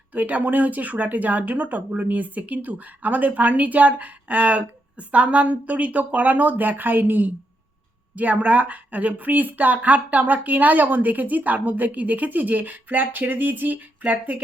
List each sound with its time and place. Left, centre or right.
0.1 s speech: right
8.1 s speech: right